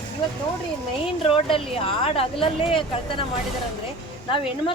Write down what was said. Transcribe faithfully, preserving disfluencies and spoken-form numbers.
ಇವತ್ತು ನೋಡ್ರಿ, ಮೈನ್ ರೋಡಲ್ಲಿ ಆಡ್ ಹಗಲಲ್ಲೇ ಕಳ್ತನ ಮಾಡಿದಾರಂದ್ರೆ ನಾವು ಹೆಣ್ಮಕ್ಳು.